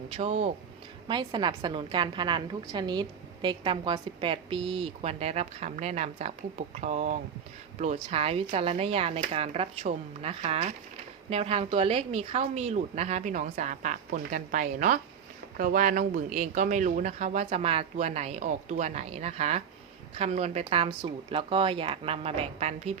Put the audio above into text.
โชค ไม่สนับสนุนการพนันทุกชนิด เด็กต่ำกว่า 18 ปี ควรได้รับคำแนะนำจากผู้ปกครอง โปรดใช้วิจารณญาณในการรับชมนะคะ แนวทางตัวเลขมีเข้ามีหลุดนะคะ พี่น้องจ๋าปะปนกันไปเนาะ เพราะว่าน้องบึงเองก็ไม่รู้นะคะว่าจะมาตัวไหนออกตัวไหนนะคะคำนวณไปตามสูตรแล้วก็อยากนำมาแบ่งปันพี่